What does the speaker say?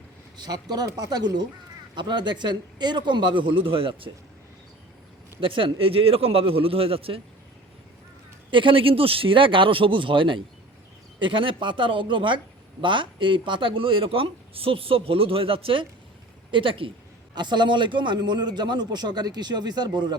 সাতকরার পাতাগুলো আপনারা দেখছেন এরকমভাবে হলুদ হয়ে যাচ্ছে। দেখছেন, এই যে এরকমভাবে হলুদ হয়ে যাচ্ছে। এখানে কিন্তু শিরা গাঢ় সবুজ হয় নাই, এখানে পাতার অগ্রভাগ বা এই পাতাগুলো এরকম সোপ সোপ হলুদ হয়ে যাচ্ছে। এটা কি? আসসালামু আলাইকুম, আমি মনিরুজ্জামান, উপসহকারী কৃষি অফিসার, বরুড়া।